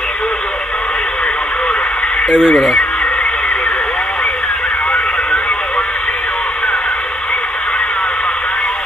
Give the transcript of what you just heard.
Et oui, voilà.